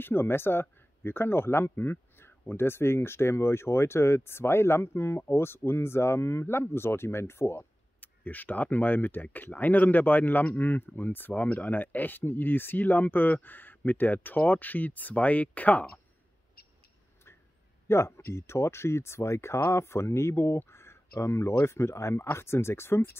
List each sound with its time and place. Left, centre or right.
0.0 s speech: left
8.0 s speech: left
17.8 s speech: left